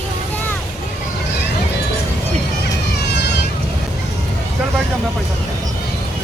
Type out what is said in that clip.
चल बैठ जा, मैं पैसा।